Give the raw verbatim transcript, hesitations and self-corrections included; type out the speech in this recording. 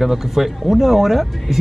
Que fue una hora y